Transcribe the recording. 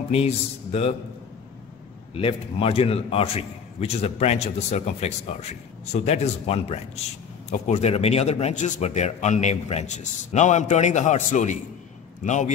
Accompanies the left marginal artery, which is a branch of the circumflex artery. So that is one branch. Of course, there are many other branches, but they are unnamed branches. Now I'm turning the heart slowly. Now we